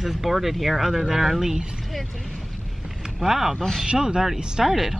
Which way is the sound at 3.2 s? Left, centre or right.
Centre.